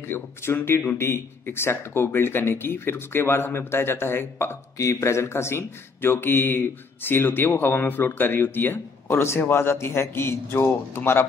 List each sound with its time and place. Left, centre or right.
0.1 s speech: left
4.7 s speech: left